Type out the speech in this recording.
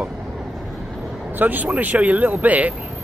So I just want to show you a little bit.